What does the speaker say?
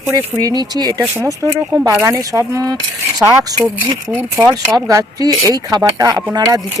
করে খুঁড়িয়ে নিচ্ছি। এটা সমস্ত রকম বাগানে সব শাক সবজি ফুল ফল সব গাছই এই খাবারটা আপনারা দিতে।